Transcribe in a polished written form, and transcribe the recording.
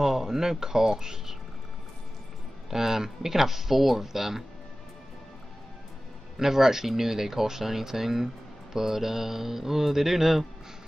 No cost. Damn, we can have 4 of them. Never actually knew they cost anything, but well, they do now.